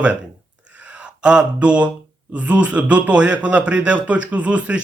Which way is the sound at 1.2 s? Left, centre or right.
Right.